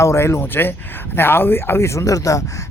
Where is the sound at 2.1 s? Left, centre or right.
Left.